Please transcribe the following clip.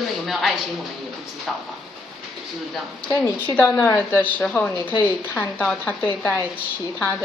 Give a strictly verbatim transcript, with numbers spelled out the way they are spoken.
的有没有爱心，我们也不知道吧，是不是这样？但你去到那儿的时候，你可以看到他对待其他的。